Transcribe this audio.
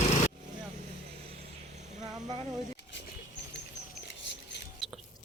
আমরা আমবাগানে ওই।